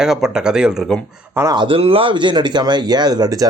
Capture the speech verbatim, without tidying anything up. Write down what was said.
ஏகப்பட்ட கதைகள் இருக்கும். ஆனால் அதெல்லாம் விஜய் நடிக்காமல் ஏன் அதில் நடித்தார்?